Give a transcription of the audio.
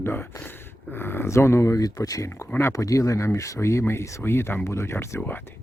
зону відпочинку. Вона поділена між своїми, і свої там будуть гарцювати.